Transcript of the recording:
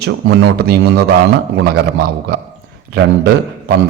മുന്നോട്ട് നീങ്ങുന്നതാണ് ഗുണകരമാവുക. 2, 12.